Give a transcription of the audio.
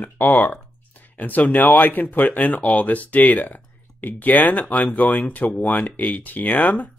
R. And so now I can put in all this data. Again, I'm going to 1 ATM.